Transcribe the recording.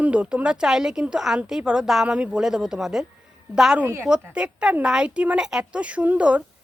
সুন্দর, তোমরা চাইলে কিন্তু আনতেই পারো, দাম আমি বলে দেবো তোমাদের। দারুণ, প্রত্যেকটা নাইটি মানে এত সুন্দর।